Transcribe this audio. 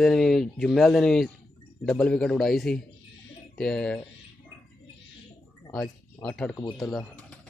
دن وی، جمعے والے دن وی ڈبل وکٹ اڈائی سی تے اج 8-8 کبوتر دا۔